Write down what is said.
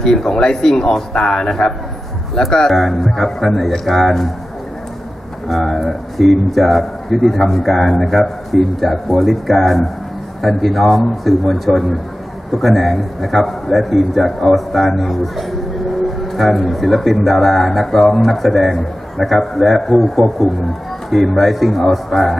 ทีมของ Rising All Star นะครับ แล้วก็ การนะครับท่านอัยการ ทีมจากยุติธรรมการนะครับ ทีมจากโปลิสการ ท่านพี่น้องสื่อมวลชนทุกแขนงนะครับ และทีมจาก All Star News ท่านศิลปินดารานักร้องนักแสดงนะครับ และผู้ควบคุมทีม Rising All Star.